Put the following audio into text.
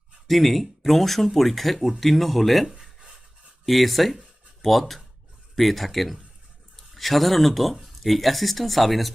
তিনি প্রমোশন পরীক্ষায় উত্তীর্ণ হলে এএসআই পদ পেয়ে থাকেন। সাধারণত এই অ্যাসিস্ট্যান্ট সাব।